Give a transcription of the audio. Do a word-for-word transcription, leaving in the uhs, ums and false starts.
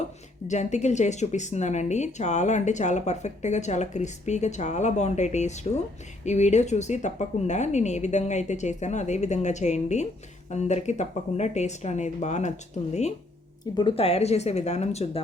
జంతికలు చేసి చూపిస్తున్నానండి. చాలా అంటే చాలా పర్ఫెక్ట్గా, చాలా క్రిస్పీగా, చాలా బాగుంటాయి టేస్టు. ఈ వీడియో చూసి తప్పకుండా నేను ఏ విధంగా అయితే చేశానో అదే విధంగా చేయండి. అందరికీ తప్పకుండా టేస్ట్ అనేది బాగా నచ్చుతుంది. ఇప్పుడు తయారు చేసే విధానం చూద్దాం.